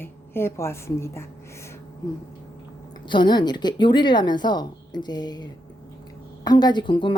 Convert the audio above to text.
해 보았습니다. 저는 이렇게 요리를 하면서 이제 한 가지 궁금한